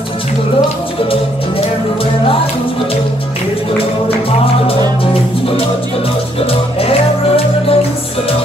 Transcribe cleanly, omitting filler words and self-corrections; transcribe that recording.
Gigolo, and everywhere I go, people. Everywhere.